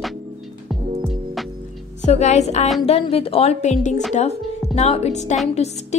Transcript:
So guys, I am done with all painting stuff. Now it's time to stick.